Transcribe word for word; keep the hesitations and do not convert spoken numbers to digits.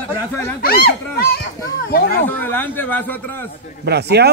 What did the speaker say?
Brazo adelante, brazo atrás. Brazo adelante, brazo atrás. Braseado.